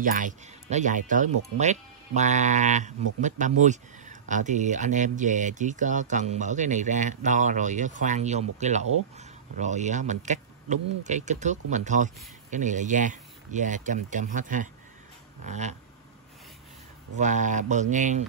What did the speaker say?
Dài, nó dài tới 1m3, 1m30. Thì anh em về chỉ có cần mở cái này ra đo rồi khoan vô một cái lỗ, rồi mình cắt đúng cái kích thước của mình thôi. Cái này là da, da chăm chăm hết ha. Và bờ ngang.